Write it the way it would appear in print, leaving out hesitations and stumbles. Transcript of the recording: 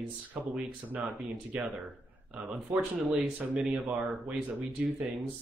These couple weeks of not being together. Unfortunately, so many of our ways that we do things.